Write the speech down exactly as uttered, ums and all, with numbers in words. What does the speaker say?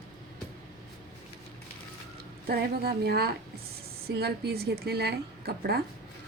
तर हे बघा, मी हा सिंगल पीस घेतलेला आहे कपडा.